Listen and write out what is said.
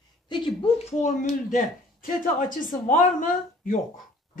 Peki bu formülde teta açısı var mı? Yok.